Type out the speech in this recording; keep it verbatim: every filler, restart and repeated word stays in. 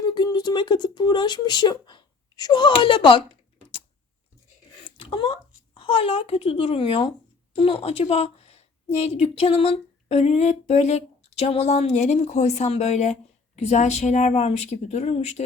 Gündüzüme katıp uğraşmışım. Şu hale bak. Ama hala kötü durmuyor. Bunu acaba neydi, dükkanımın önüne böyle cam olan yere mi koysam, böyle güzel şeyler varmış gibi durur müşteri.